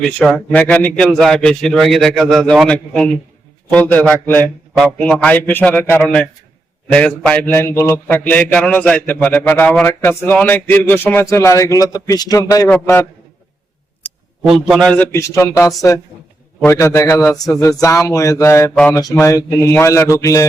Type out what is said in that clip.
বিষয়। মেকানিক্যাল যায় বেশিরভাগই দেখা যায় যে অনেকক্ষণ চলতে থাকলে বা কোনো হাই প্রেশারের কারণে দেখা যাচ্ছে pipe line block থাকলে এই কারণে যাইতে পারে। বাট আবার একটা আছে যে অনেক দীর্ঘ সময় চলে, আর এগুলো তো পিস্টন টাইপ, আপনার ফুলটনের যে পিস্টনটা আছে ওইটা দেখা যাচ্ছে যে জাম হয়ে যায় বা অনেক সময় কোনো ময়লা ঢুকলে।